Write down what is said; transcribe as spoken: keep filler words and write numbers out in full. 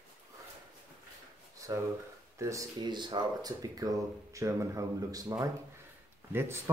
So this is how a typical German home looks like. Let's start.